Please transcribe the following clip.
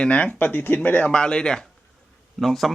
นะ ปฏิทินไม่ได้เอามาเลยเนี่ย น้องซ้ำ